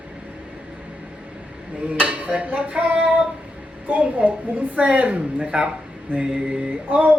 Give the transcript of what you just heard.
นี่เสร็จแล้วครับ กุ้งอบวุ้นเส้นนะครับนี่โอ้